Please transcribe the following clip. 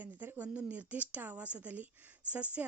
ಒಂದು ನಿರ್ದಿಷ್ಟ ಆವಾಸದಲ್ಲಿ ಸಸ್ಯ.